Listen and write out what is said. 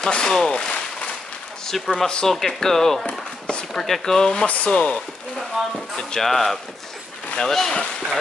Muscle. Super muscle gecko. Super gecko muscle. Good job. Now let's